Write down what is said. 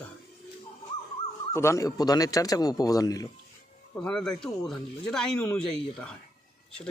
প্রধানের চার্জ এবং উপপ্রধান নিল। প্রধানের দায়িত্ব উপপ্রধান নিল, যেটা আইন অনুযায়ী যেটা হয় সেটা।